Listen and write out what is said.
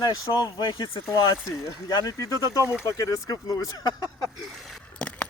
Знайшов вихід з ситуації. Я не піду додому, поки не скупнусь.